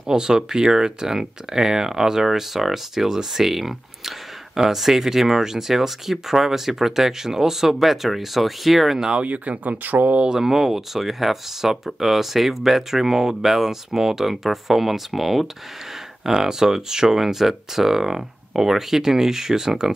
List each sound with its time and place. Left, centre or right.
0.1 s speech: right; by 9.0 s centre
9.2 s speech: right
10.4 s speech: centre
16.3 s speech: centre